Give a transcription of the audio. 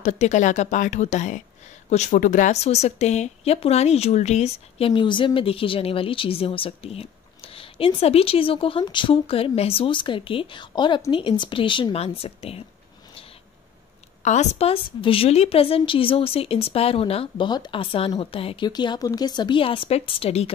स्थापत्य कला का पार्ट होता है। कुछ फोटोग्राफ्स हो सकते हैं या पुरानी ज्वेलरीज या म्यूजियम में देखी जाने वाली चीज़ें हो सकती हैं। इन सभी चीज़ों को हम छू कर, महसूस करके और अपनी इंस्पिरेशन मान सकते हैं। आसपास विजुअली प्रेजेंट चीज़ों से इंस्पायर होना बहुत आसान होता है क्योंकि आप उनके सभी एस्पेक्ट स्टडी।